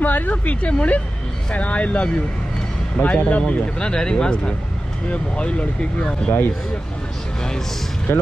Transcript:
मारी तो पीछे मुड़े, I love you. भाई क्या टाइम हो गया? कितना डेयरिंग बाज था ये भाई लड़के की। गाइस। चलो।